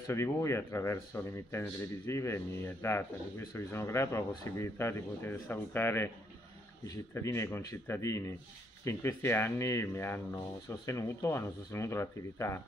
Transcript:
Di voi attraverso le emittenti televisive mi è data, di questo vi sono grato, la possibilità di poter salutare i cittadini e i concittadini che in questi anni mi hanno sostenuto, hanno sostenuto l'attività.